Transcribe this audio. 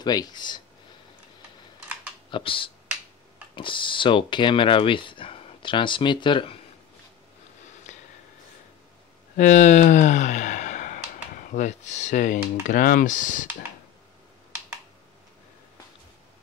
Weighs. Ups. So camera with transmitter. Let's say in grams.